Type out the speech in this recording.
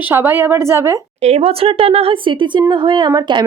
সবাই আবার যাবে। এই বছরটা না হয় স্মৃতিচিহ্ন হয়ে আমার।